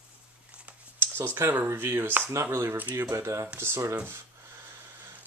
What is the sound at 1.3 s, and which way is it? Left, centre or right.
Speech, right.